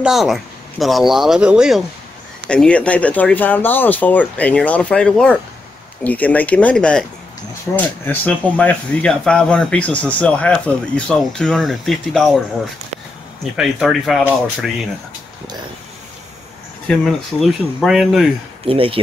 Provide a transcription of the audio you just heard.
Dollar, but a lot of it will. And you didn't pay but $35 for it, and you're not afraid of work. You can make your money back. That's right. It's simple math. If you got 500 pieces to sell half of it, you sold $250 worth. You paid $35 for the unit. 10-minute solutions, brand new. You make your